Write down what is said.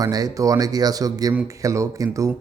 হয় নাই। তো অনেকেই আছো গেম খেলো কিন্তু।